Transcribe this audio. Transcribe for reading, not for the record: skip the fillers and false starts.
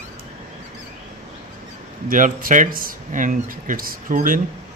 They are threads and it's screwed in.